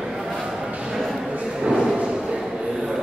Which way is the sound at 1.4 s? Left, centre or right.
Centre.